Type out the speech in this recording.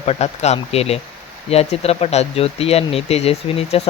चित्रपटात काम केले. या चित्रपटात ज्योती यांनी तेजस्विनीच्या.